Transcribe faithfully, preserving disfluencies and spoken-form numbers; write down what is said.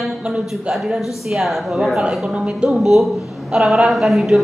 Menuju keadilan sosial, bahwa kalau Ya. ekonomi tumbuh, orang-orang akan hidup.